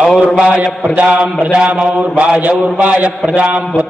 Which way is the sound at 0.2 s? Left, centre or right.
Right.